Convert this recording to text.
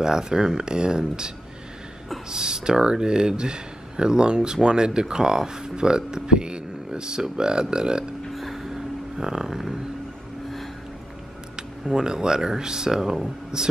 Bathroom and started, her lungs wanted to cough, but the pain was so bad that it wouldn't let her. So the